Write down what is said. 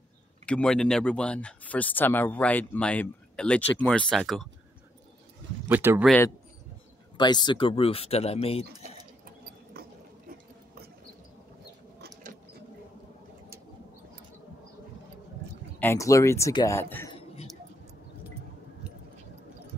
Good morning, everyone. First time I ride my electric motorcycle with the red bicycle roof that I made. And glory to God.